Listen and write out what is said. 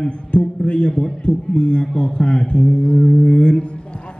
ทุกอิริยาบถทุกเมื่อก็ข้าเทอญ